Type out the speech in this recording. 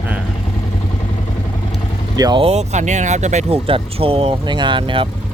เดี๋ยวคันนี้นะครับจะไปถูกจัดโชว์ในงานนะครับ